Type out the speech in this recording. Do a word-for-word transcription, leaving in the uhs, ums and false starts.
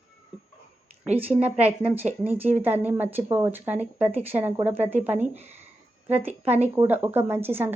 ఈ చిన్న ప్రయత్నం చేయి. నీ జీవితాన్ని మర్చిపోవచ్చు, కానీ ప్రతి క్షణం కూడా ప్రతి పని ప్రతి పని కూడా ఒక మంచి సంకల్పం.